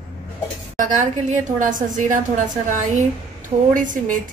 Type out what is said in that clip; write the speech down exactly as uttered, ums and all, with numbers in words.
बघार के लिए थोड़ा सा ज़ीरा, थोड़ा सा राई, थोड़ी सी मेथी।